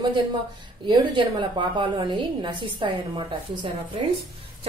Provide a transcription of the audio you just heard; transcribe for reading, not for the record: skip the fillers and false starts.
7 జన్మల పాపాలు అనేవి నశిస్తాయన్నమాట. చూసారా ఫ్రెండ్స్?